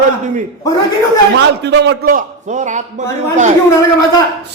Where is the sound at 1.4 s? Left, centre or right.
Right.